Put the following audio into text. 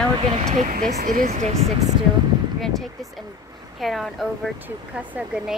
Now we're gonna take this, it is day 6 still. We're gonna take this and head on over to Casa Guney.